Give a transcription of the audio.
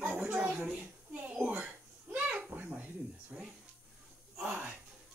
Oh, watch out, honey. 4. Why am I hitting this, right? 5.